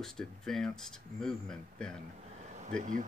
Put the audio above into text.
Advanced movement then that you